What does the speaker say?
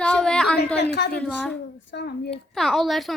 Ve Antony Silva. Tamam, Tamam, onlar sonra.